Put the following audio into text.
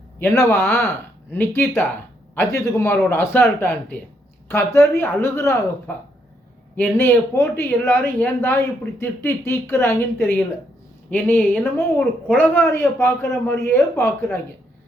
என்னவா நிக்கிதா அஜித்குமாரோட அசால்ட்டான்ட்டு கதறி அழுகுறாங்கப்பா. என்னைய போட்டு எல்லாரும் ஏன் தான் இப்படி திட்டி தீக்குறாங்கன்னு தெரியல. என்னைய என்னமோ ஒரு கொலகாரியை பார்க்குற மாதிரியே பார்க்குறாங்க.